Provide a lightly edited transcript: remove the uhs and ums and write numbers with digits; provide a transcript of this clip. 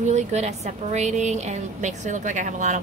Really good at separating and makes it look like I have a lot of